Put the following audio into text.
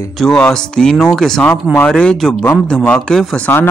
जो आस्तीनों के सांप मारे, जो बम धमाके फसाना।